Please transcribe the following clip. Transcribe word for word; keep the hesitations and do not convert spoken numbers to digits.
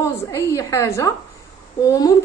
اي حاجة. وممكن.